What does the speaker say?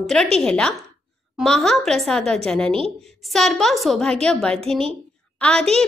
ମନ୍ତ୍ରଟି ହେଲା ମହାପ୍ରସାଦ ଜନନୀ ସର୍ବ ସୌଭାଗ୍ୟ ବର୍ଦ୍ଧିନୀ ଆଦି।